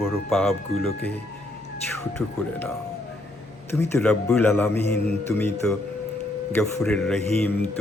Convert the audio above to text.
বড় পাপগুলোকে ছোট করে নাও। তুমি তো রব্বুল আলামিন, তুমি তো গফুরের রহিম।